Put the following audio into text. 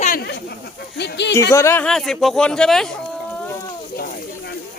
กี่คนนะ50กว่าคนใช่ไหม